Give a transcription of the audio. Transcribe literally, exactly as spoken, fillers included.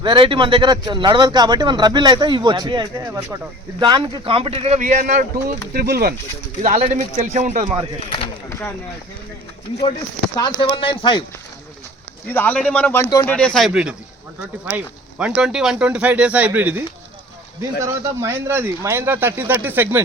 Variety మన దగ్గర చ- నడవదు కాబట్టి మనం రబీలో అయితే ఇవ్వచ్చు. అయితే వర్కౌట్ అవుతుంది. దానికి కాంపిటేటివ్గా VNR two triple one. ఇది ఆల్రెడీ మీకు తెలిసే ఉంటుంది మార్కెట్. ఇంకోటి star seven nine five. ఇది ఆల్రెడీ మనం one twenty days hybrid ఇది. One twenty five. One twenty one twenty five days hybrid ఇది. దీని తర్వాత మహేంద్రాది, మహేంద్ర thirty thirty segment.